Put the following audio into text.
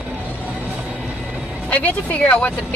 I've yet to figure out what the